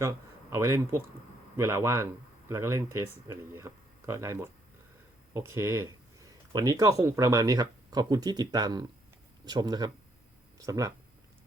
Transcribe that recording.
ก็เอาไว้เล่นพวกเวลาว่าง แล้วก็เล่น test อะไรอย่างเงี้ยครับ ก็ได้หมด โอเค วันนี้ก็คงประมาณนี้ครับ ขอบคุณที่ติดตาม ชมนะครับ สำหรับ